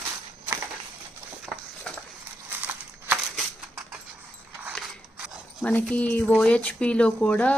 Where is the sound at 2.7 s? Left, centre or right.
Right.